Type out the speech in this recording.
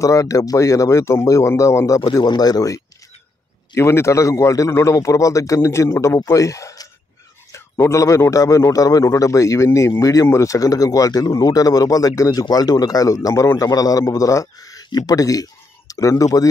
ధర 70, 80, 90, 100, 110, 120. ఇవన్నీ థర్డ్ రకం క్వాలిటీలు. 130 రూపాయల దగ్గర నుంచి 130, 140, 150, 160, 170. ఇవన్నీ మీడియం మరియు సెకండ్ రకం క్వాలిటీలు. 180 రూపాయల దగ్గర నుంచి క్వాలిటీ ఉన్న కాయలు నంబర్ 1 టమాటాల ఆరంభ ధర ఇప్పటికి 210.